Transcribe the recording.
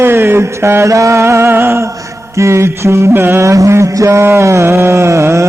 ছাড়া কিছু নাহি চাই।